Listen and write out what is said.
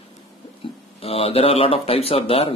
There are a lot of types are there.